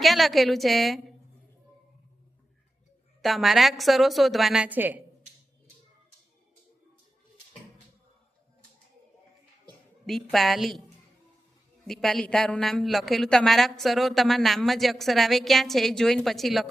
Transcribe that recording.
ક્યાં લખેલું છે? તમારા અક્ષરો શોધવાના છે. દીપાલી, દીપાલી, તારું નામ લખેલું. તમારા અક્ષરો, તમારા નામમાં જે અક્ષર આવે ક્યાં છે એ જોઈને પછી લખ.